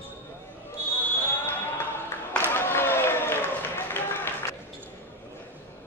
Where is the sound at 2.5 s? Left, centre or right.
Left.